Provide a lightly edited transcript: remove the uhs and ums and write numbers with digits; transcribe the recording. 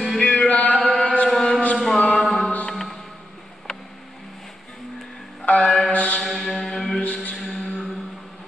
Your eyes once promised, I sinners too.